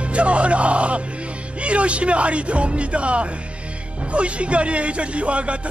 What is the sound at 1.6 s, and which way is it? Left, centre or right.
Speech, right.